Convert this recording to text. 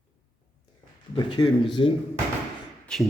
Buradakı evimizin ikinci.